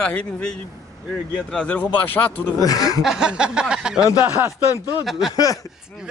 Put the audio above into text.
Carreta, em vez de erguer a traseira, eu vou baixar tudo. Eu vou andar arrastando tudo.